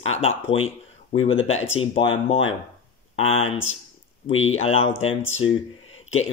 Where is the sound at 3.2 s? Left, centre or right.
Left.